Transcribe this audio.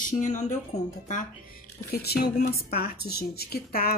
Não deu conta, tá? Porque tinha algumas partes, gente, que tava.